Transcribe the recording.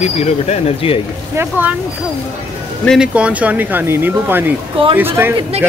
P low बेटा, energy आएगी। मैं कौन खाऊंगा? नहीं नहीं, कॉर्न शॉन नहीं खानी, नींबू पानी। इस टाइम।